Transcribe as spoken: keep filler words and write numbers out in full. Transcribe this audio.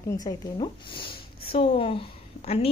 Packings అయితేను. So అన్నీ.